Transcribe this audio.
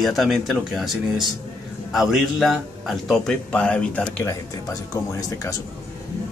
Inmediatamente lo que hacen es abrirla al tope para evitar que la gente pase, como en este caso.